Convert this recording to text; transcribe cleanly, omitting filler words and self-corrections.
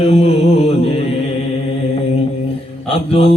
मुझे। Abdul.